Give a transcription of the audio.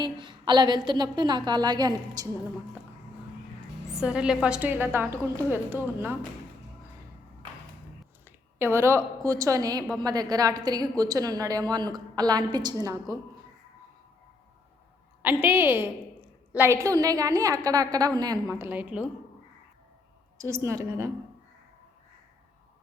అలా వెళ్తున్నప్పుడు నాకు అలాగే అనిపించింది అనమాట. సరేలే ఫస్ట్ ఇలా దాటుకుంటూ వెళ్తూ ఉన్నా. ఎవరో కూర్చొని బొమ్మ దగ్గర అటు తిరిగి కూర్చొని ఉన్నాడేమో అలా అనిపించింది నాకు. అంటే లైట్లు ఉన్నాయి కానీ అక్కడ అక్కడ ఉన్నాయన్నమాట లైట్లు. చూస్తున్నారు కదా.